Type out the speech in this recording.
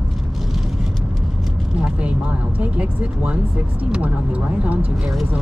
Half a mile, take exit 161 on the right onto Arizona.